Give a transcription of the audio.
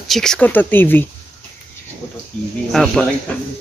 Chicks Ko To TV. Photo TV. Apo.